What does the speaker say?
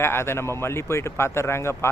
அதை நம்ம மல்லி போயிட்டு பார்த்துடுறாங்க.